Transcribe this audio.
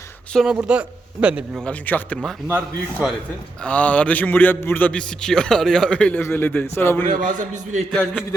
Sonra burada ben de bilmiyorum kardeşim, çaktırma. Bunlar büyük tuvaleti. Aa kardeşim, burada bir sikiyor ya, öyle böyle değil. Sonra bunu Buraya bazen biz bile ihtiyacımız.